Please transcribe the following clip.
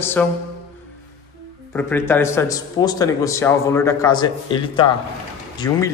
O proprietário está disposto a negociar. O valor da casa, ele tá de 1